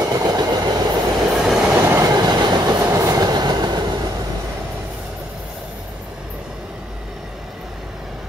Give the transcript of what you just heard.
(no speech)